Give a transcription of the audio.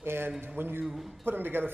And when you put them together